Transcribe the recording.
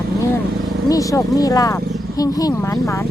ยืน มีโชคมีลาภเฮงๆหมานๆ